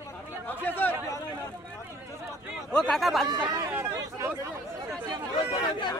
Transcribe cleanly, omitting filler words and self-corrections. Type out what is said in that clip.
ओ काका बाजू.